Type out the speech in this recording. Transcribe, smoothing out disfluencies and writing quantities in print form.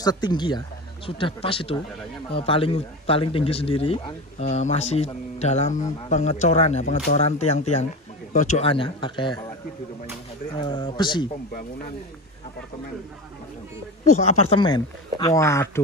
Setinggi ya, sudah pas itu, paling paling tinggi sendiri, masih dalam pengecoran ya, pengecoran tiang-tiang pojokannya pakai besi. Wah, apartemen. Waduh.